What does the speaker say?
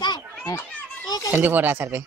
संजू फोड़ रहा है सर पे।